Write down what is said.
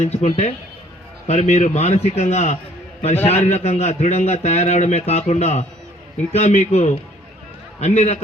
ఎంచుకుంటే మరి మీరు మానసికంగా మరి శారీరకంగా దృఢంగా తయారవడమే కాకుండా ఇంకా మీకు అన్ని రకాల.